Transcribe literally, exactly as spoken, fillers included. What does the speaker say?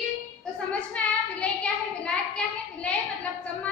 तो समझ में आया विलय क्या है, विलायक क्या है। विलय मतलब कम।